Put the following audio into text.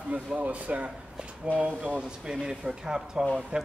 From as low as $12 a square metre for a carpet tile like that.